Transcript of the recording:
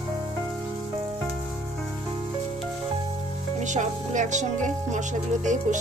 আমি সবগুলো একসঙ্গে মশলাগুলো দিয়ে কষিয়ে।